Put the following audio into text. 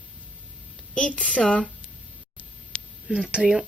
I co? No to ją